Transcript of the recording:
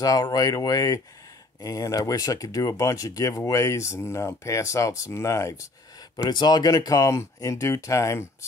Out right away, and I wish I could do a bunch of giveaways and pass out some knives. But it's all going to come in due time.